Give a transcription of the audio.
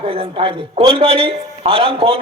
काढ दे. कोण गाडी? आराम.